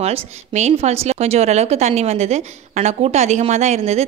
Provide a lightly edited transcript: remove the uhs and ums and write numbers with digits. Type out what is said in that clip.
Main ஃபால்ஸில் கொஞ்சம் ஓரளவுக்கு தண்ணி வந்தது. ஆனால் கூட்டம் அதிகமாக தான் இருந்தது.